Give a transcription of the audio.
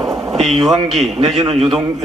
이 유한기 내지는